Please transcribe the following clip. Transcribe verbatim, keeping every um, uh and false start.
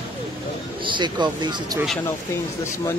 Sake of the situation of things this morning.